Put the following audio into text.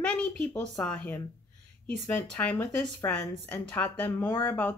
Many people saw him. He spent time with his friends and taught them more about